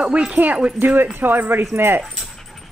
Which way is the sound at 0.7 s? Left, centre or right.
Right.